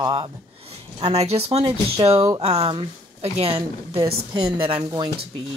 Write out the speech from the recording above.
And I just wanted to show, again, this pin that I'm going to be